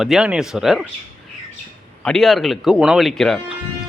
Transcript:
மத்தியானேஸ்வரர் அடியார்களுக்கு உணவளிக்கிறார்.